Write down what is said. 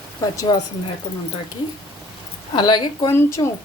పచ్చివాసన లేకుండా ఉంటాకి. అలాగే కొంచెం.